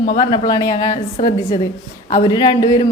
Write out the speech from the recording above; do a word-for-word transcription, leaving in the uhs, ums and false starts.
ഉമ്മ പറഞ്ഞപ്പോഴാണ് ഞാൻ ശ്രദ്ധിച്ചത്. അവർ രണ്ടുപേരും.